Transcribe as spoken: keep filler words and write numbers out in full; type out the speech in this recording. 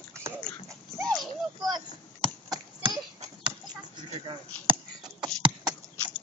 Se, nu pot. Se.